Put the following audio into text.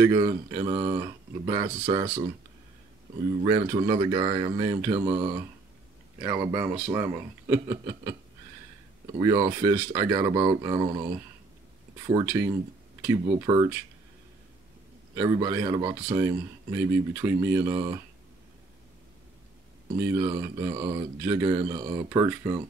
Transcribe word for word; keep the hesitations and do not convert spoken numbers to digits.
Jigga and uh, the Bass Assassin. We ran into another guy. I named him uh, Alabama Slammer. We all fished. I got about, I don't know, fourteen keepable perch. Everybody had about the same, maybe between me and uh, me, the, the uh, Jigga and the uh, Perch Pimp.